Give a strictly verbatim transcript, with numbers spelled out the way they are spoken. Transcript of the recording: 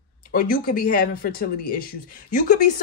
Or you could be having fertility issues. You could be